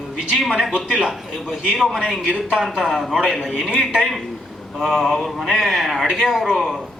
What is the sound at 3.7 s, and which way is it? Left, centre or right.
Speech, centre.